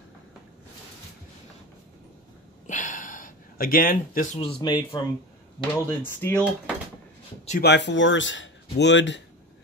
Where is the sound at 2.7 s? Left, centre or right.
Left.